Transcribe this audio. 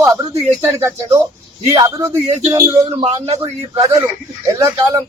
అభివృద్ధి చేసడానికి వచ్చాడు. ఈ అభివృద్ధి చేసిన రోజులు మా అన్నకు ఈ ప్రజలు ఎల్లకాలం.